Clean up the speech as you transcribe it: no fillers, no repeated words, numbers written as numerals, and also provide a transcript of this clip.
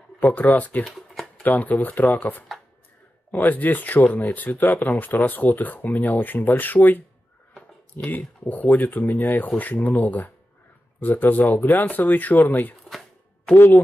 покраски танковых траков. Ну а здесь черные цвета, потому что расход их у меня очень большой. И уходит у меня их очень много. Заказал глянцевый черный, полу.